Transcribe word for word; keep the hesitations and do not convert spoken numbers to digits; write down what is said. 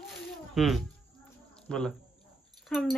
हम्म बोला। हम।